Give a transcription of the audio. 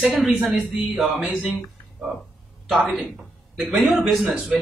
Second reason is the amazing targeting. Like when you're a business, when